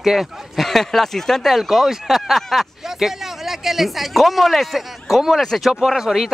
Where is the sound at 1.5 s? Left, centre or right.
Centre.